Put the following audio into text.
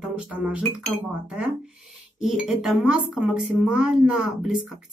Потому что она жидковатая. И эта маска максимально близка к